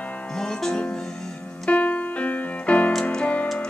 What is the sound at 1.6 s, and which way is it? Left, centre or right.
Keyboard, left.